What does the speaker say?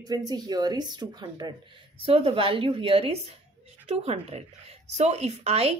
Frequency here is 200. So the value here is 200. So if I